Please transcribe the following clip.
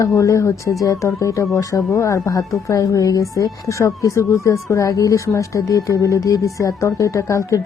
হলে হচ্ছে যে তরকারিটা বসাবো, আর ভাতও প্রায় হয়ে গেছে। তো সবকিছু গুছিয়ে করে আগে ইলিশ মাছটা দিয়ে টেবিলে দিয়ে দিছি, আর তরকারিটা কালকের।